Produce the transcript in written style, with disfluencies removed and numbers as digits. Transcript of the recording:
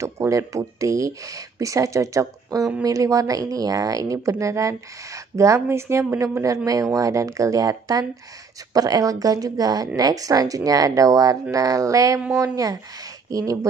Untuk kulit putih bisa cocok memilih warna ini ya. Ini beneran gamisnya benar-benar mewah dan kelihatan super elegan juga. Next, selanjutnya ada warna lemonnya. Ini.